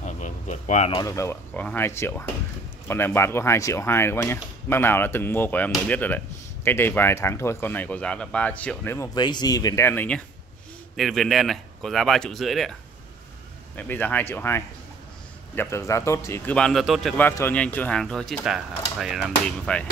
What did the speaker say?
Vượt qua nó được đâu ạ. Có 2 triệu. Con này bán có 2,2 triệu các bác nhé. Bác nào đã từng mua của em mới biết rồi đấy. Cách đây vài tháng thôi, con này có giá là 3 triệu nếu mà với gì viền đen này nhé. Đây là viền đen này, có giá 3,5 triệu đấy ạ. Đấy, bây giờ 2,2 triệu. Nhập được giá tốt thì cứ bán giá tốt cho các bác cho nhanh cho hàng thôi, chứ chả phải làm gì mà phải.